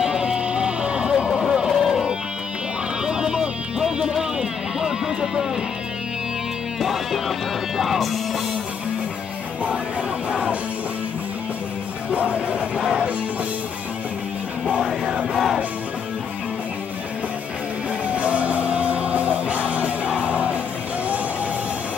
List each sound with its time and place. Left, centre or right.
0.0 s music: right
1.3 s a sound: centre
3.1 s music: right
6.8 s music: centre
10.3 s music: right
12.1 s music: right
12.7 s music: centre
14.8 s music: centre
15.3 s music: centre
18.1 s music: right